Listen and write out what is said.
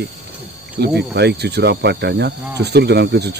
Lebih baik jujur apa adanya, justru dengan kejujuran.